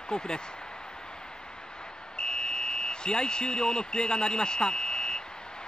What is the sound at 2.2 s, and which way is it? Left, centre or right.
Speech, left.